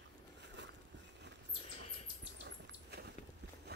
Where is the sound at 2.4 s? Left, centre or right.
Right.